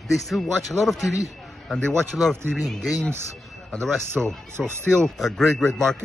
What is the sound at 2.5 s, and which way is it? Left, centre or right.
A man's voice, centre.